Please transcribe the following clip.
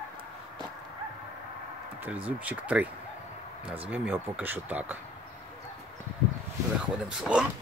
Тризубчик 3. Назвемо його поки що так. Заходимо в салон.